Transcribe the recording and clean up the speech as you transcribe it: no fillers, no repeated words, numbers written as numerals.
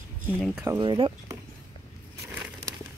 And then cover it up.